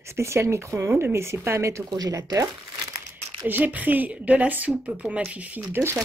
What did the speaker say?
Spécial micro-ondes, mais c'est pas à mettre au congélateur. J'ai pris de la soupe pour ma fifi de